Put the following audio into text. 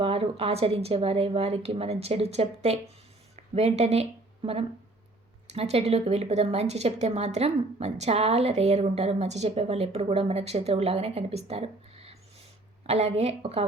వారు ఆచరించేవారే. వారికి మనం చెడు చెప్తే వెంటనే మనం ఆ చెడులోకి వెళ్ళిపోతాం. మంచి చెప్తే మాత్రం చాలా రేర్గా ఉంటారు. మంచి చెప్పే వాళ్ళు ఎప్పుడు కూడా మనకు శత్రువులాగానే కనిపిస్తారు. అలాగే ఒక.